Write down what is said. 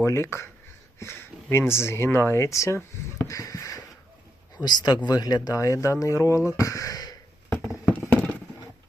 Ролик. Він згинається. Ось так виглядає даний ролик.